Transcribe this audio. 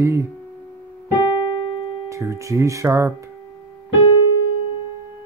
To G sharp.